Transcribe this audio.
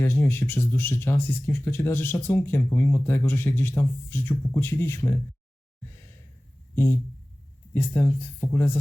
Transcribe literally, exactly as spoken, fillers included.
Przyjaźniłeś się przez dłuższy czas i z kimś, kto cię darzy szacunkiem, pomimo tego, że się gdzieś tam w życiu pokłóciliśmy. I jestem w ogóle.